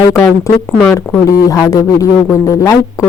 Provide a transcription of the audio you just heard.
Icon click ಮಾಡ್ಕೊಳ್ಳಿ, ಹಾಗೆ ವಿಡಿಯೋಗೊಂದು like.